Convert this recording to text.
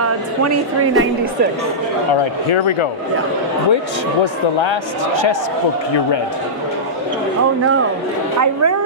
2396. All right, here we go. Yeah. Which was the last chess book you read? Oh no. I rarely